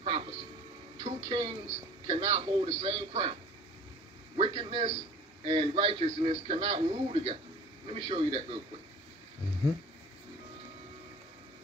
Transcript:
Prophecy. Two kings cannot hold the same crown. Wickedness and righteousness cannot rule together. Let me show you that real quick. Mm-hmm.